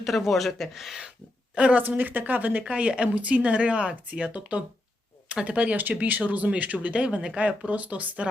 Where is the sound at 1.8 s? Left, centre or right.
Right.